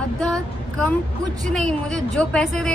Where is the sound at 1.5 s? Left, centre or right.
Centre.